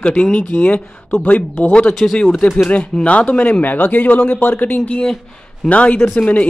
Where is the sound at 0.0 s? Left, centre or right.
Left.